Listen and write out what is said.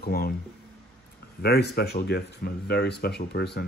Cologne. Very special gift from a very special person.